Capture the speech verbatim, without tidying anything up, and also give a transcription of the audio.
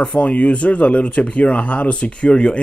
Smartphone users, a little tip here on how to secure your